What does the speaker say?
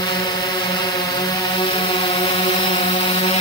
(no speech)